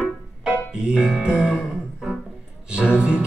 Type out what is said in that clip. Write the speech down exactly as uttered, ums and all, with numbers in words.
E então já vi.